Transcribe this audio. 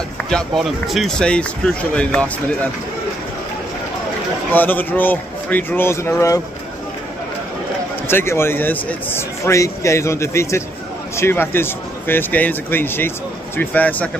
Jack Bonham, two saves crucially in the last minute then. Well, another draw, three draws in a row. Take it what it is, it's three games undefeated. Schumacher's first game is a clean sheet. To be fair, second